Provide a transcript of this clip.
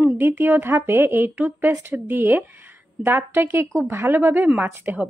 দ্বিতীয় ধাপে এই টুথপেস্ট দিয়ে দাঁতটাকে খুব ভালোভাবে মাজতে হবে।